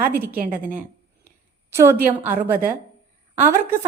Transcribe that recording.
വരാതിരിക്കേണ്ടതിന്. ചോദ്യം 60. അവർക്ക്.